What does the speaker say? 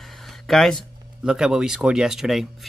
Guys, look at what we scored yesterday.